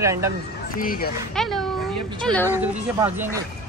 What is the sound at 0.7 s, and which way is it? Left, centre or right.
Speech, left.